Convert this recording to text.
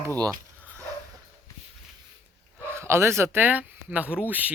Було. Але зате на груші.